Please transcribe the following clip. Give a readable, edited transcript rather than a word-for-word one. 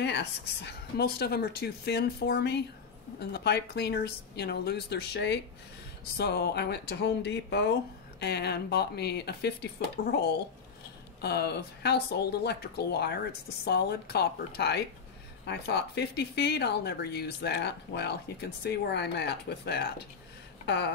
Masks. Most of them are too thin for me, and the pipe cleaners, you know, lose their shape. So I went to Home Depot and bought me a 50-foot roll of household electrical wire. It's the solid copper type. I thought 50 feet, I'll never use that. Well, you can see where I'm at with that.